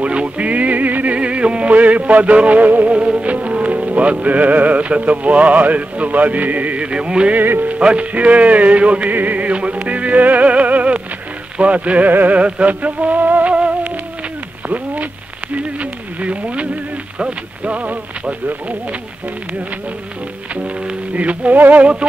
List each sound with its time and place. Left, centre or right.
0.0 s music: right
2.9 s music: right
7.3 s music: right
7.8 s speech: right
9.1 s music: right
11.5 s speech: right
12.1 s music: right
12.4 s music: right
15.5 s a sound: right
17.6 s speech: right
20.6 s speech: right